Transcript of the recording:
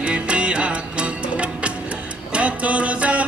দিয়া কত কত।